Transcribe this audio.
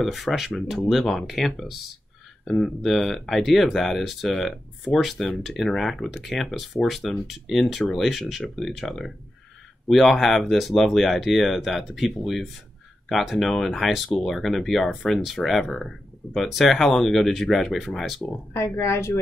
The freshmen to live on campus. And the idea of that is to force them to interact with the campus, force them into relationship with each other. We all have this lovely idea that the people we've got to know in high school are going to be our friends forever. But Sarah, how long ago did you graduate from high school? I graduated.